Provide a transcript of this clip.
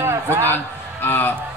Kunan.